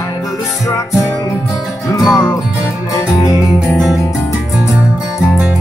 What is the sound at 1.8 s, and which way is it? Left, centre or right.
Music, left.